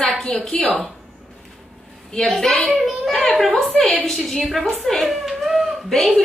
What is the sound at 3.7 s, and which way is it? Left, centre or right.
Speech, centre.